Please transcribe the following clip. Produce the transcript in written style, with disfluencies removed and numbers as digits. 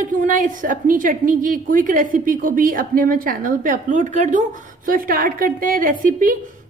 क्यों ना इस अपनी चटनी की क्विक रेसिपी को भी अपने मैं चैनल पे अपलोड कर दूं। सो स्टार्ट करते हैं रेसिपी।